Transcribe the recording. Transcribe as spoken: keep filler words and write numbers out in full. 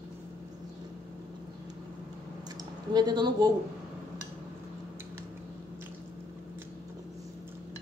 Inventei no Google.